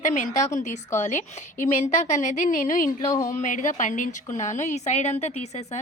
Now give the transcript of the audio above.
మెంతాకును తీసుకోవాలి. ఈ మెంతాకు అనేది నేను ఇంట్లో హోమ్ మేడ్గా పండించుకున్నాను. ఈ సైడ్ అంతా తీసేసాను.